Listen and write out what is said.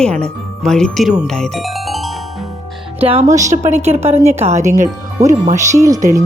ാണ് വഴിത്തിരിവുണ്ടായത്. രാമകൃഷ്ണ പണിക്കർ പറഞ്ഞ കാര്യങ്ങൾ ഒരു മഷിയിൽ തെളിഞ്ഞു.